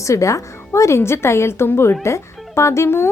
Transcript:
ഇടുക. 1 ഇഞ്ച് തയ്യൽ തുമ്പും ഇട്ട് 13.